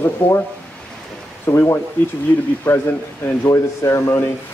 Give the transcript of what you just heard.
Are for. So we want each of you to be present and enjoy this ceremony.